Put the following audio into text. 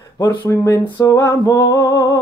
Por su inmenso amor.